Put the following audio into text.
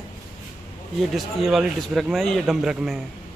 ये वाली disc brake में है, ये ड्रम ब्रेक में है।